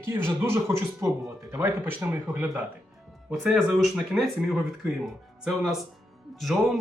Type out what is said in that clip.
Які я вже дуже хочу спробувати. Давайте почнемо їх оглядати. Оце я залишу на кінець, і ми його відкриємо. Це у нас John.